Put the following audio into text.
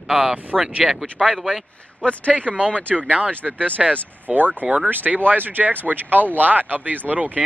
front jack, which, by the way, let's take a moment to acknowledge that this has 4 corner stabilizer jacks, which a lot of these little